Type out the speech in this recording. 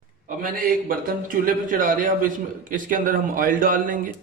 अब मैंने एक बर्तन चूल्हे पर चढ़ा लिया। अब इसके अंदर हम ऑयल डाल लेंगे।